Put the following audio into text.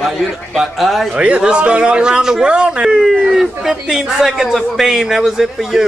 But I. Oh yeah, this is going all around the world now. 15 seconds of fame, that was it for you.